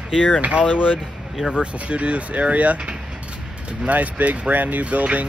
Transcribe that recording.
Here in Hollywood, Universal Studios area, a nice big brand new building.